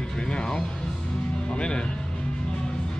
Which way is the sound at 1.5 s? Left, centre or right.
Left.